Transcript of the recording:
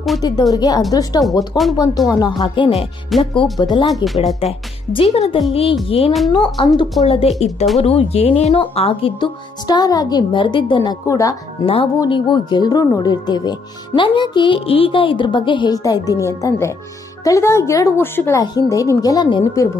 ಕೂತಿದ್ದವರಿಗೆ ಅದೃಷ್ಟ ಒತ್ಕೊಂಡು ಬಂತು ಅನ್ನೋ ಹಾಗೇನೆ ಲಕ್ಕು ಬದಲಾಗಿ ಬಿಡತ್ತೆ. ಜೀವನದಲ್ಲಿ ಏನನ್ನೂ ಅಂದುಕೊಳ್ಳದೆ ಇದ್ದವರು ಏನೇನೋ ಆಗಿದ್ದು ಸ್ಟಾರ್ ಆಗಿ ಮೆರೆದಿದ್ದನ್ನ ಕೂಡ ನಾವು ನೀವು ಎಲ್ಲರೂ ನೋಡಿರ್ತೇವೆ. ನಾನು ಯಾಕೆ ಈಗ ಇದ್ರ ಬಗ್ಗೆ ಹೇಳ್ತಾ ಇದ್ದೀನಿ ಅಂತಂದ್ರೆ, ಕಳೆದ 2 ವರ್ಷಗಳ ಹಿಂದೆ ನಿಮ್ಗೆಲ್ಲ ನೆನಪಿರಬಹುದು.